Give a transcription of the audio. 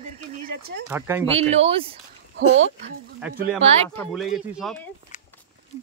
We lose hope. Actually আমরা রাস্তা ভুলে গেছি সব।